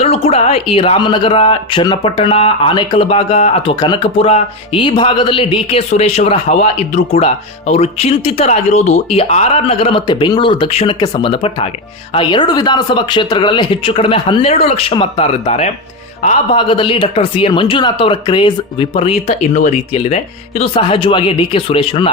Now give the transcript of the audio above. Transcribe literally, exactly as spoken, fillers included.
ಅದರಲ್ಲೂ ಕೂಡ ಈ ರಾಮನಗರ, ಚನ್ನಪಟ್ಟಣ, ಆನೇಕಲ್ ಭಾಗ ಅಥವಾ ಕನಕಪುರ ಈ ಭಾಗದಲ್ಲಿ ಡಿ ಕೆ ಸುರೇಶ್ ಅವರ ಹವಾ ಇದ್ರೂ ಕೂಡ ಅವರು ಚಿಂತಿತರಾಗಿರೋದು ಈ ಆರ್ ಆರ್ ನಗರ ಮತ್ತೆ ಬೆಂಗಳೂರು ದಕ್ಷಿಣಕ್ಕೆ ಸಂಬಂಧಪಟ್ಟ ಹಾಗೆ. ಆ ಎರಡು ವಿಧಾನಸಭಾ ಕ್ಷೇತ್ರಗಳಲ್ಲಿ ಹೆಚ್ಚು ಕಡಿಮೆ ಹನ್ನೆರಡು ಲಕ್ಷ ಮತದಾರರಿದ್ದಾರೆ. ಆ ಭಾಗದಲ್ಲಿ doctor C N Manjunath ಅವರ ಕ್ರೇಜ್ ವಿಪರೀತ ಎನ್ನುವ ರೀತಿಯಲ್ಲಿದೆ. ಇದು ಸಹಜವಾಗಿ ಡಿ ಕೆ ಸುರೇಶ್ರನ್ನ.